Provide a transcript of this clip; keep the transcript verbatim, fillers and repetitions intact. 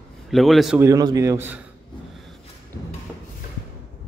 Luego les subiré unos videos.